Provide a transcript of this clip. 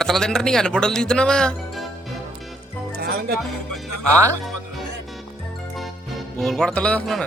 కొడతల తింటారు నీకు అన్ని ఫోటోలు తీస్తున్నావా? బోరు కొడతలేదు అసలు.